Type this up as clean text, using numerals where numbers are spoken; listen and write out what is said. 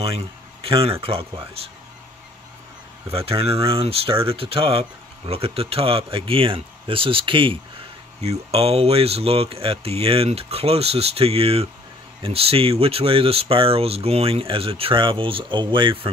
Going counterclockwise. If I turn around and start at the top, look at the top again. This is key. You always look at the end closest to you and see which way the spiral is going as it travels away from